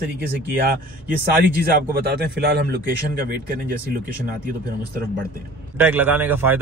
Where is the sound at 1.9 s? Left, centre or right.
Right.